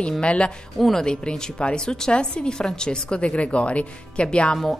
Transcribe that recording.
Rimmel, uno dei principali successi di Francesco De Gregori, che abbiamo